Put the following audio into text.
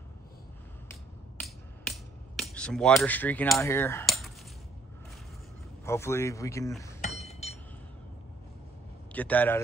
Some water streaking out here. Hopefully we can get that out.